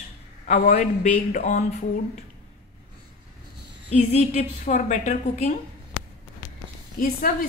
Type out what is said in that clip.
Avoid baked on food, easy tips for better cooking, ये सब।